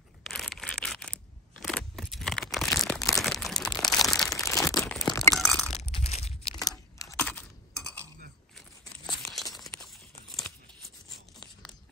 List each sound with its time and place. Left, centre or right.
0.3 s scissors: centre
4.4 s crumpling: centre
4.7 s crushing: centre
5.3 s crunch: centre
5.8 s a sound: left
7.0 s computer keyboard: centre
8.5 s tearing: centre